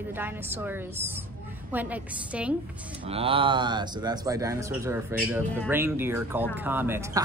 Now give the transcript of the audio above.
The dinosaurs went extinct. Ah, so that's why dinosaurs are afraid of the reindeer called Comet.